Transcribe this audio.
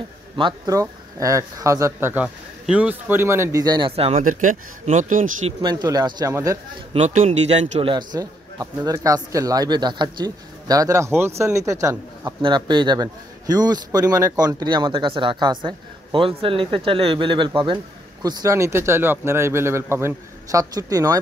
মাত্র 1000 টাকা। হিউজ পরিমাণে ডিজাইন আছে আমাদেরকে, নতুন শিপমেন্ট চলে আসছে, আমাদের নতুন ডিজাইন চলে আসছে, আপনাদেরকে আজকে লাইভে দেখাচ্ছি। যারা যারা হোলসেল নিতে চান আপনারা পেয়ে যাবেন। হিউজ পরিমাণে কোয়ান্টিটি আমাদের কাছে রাখা আছে। হোলসেল নিতে চাইলে অ্যাভেলেবেল পাবেন, খুচরা নিতে চাইলেও আপনারা অ্যাভেলেবেল পাবেন। 67 9।